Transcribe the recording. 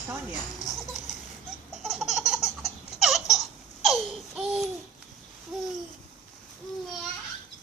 Tonia.